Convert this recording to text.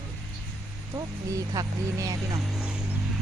ตกดีคักดีแน่พี่น้อง